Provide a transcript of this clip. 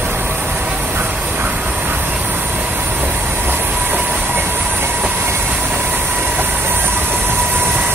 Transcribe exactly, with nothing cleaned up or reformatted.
(no speech)